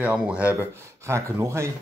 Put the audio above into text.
Moet hebben, ga ik er nog een.